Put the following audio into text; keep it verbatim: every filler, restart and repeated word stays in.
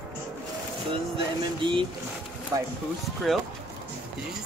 So this is the M M D by Poos Grill. Did you just